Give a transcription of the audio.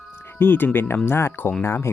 นี่จึงเป็นอำนาจของน้ำแห่ง